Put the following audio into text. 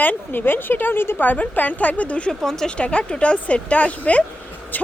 Pant নেবেন সেটাও নিতে পারবেন। প্যান্ট থাকবে 250 টাকা। টোটাল সেটটা আসবে।